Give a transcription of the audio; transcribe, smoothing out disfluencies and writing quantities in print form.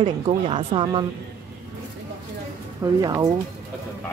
苓糕23蚊，佢有。